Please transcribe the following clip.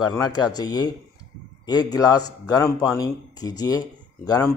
करना क्या चाहिए, एक गिलास गर्म पानी कीजिए। गर्म।